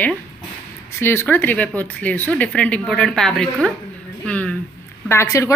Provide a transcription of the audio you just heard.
Sleeves కూడా 3/4 sleeves, different imported fabric. Back side కూడా.